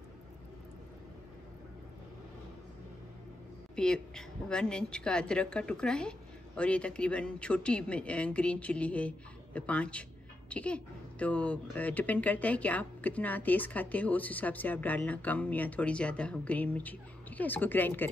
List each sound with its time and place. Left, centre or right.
3.7 s speech: centre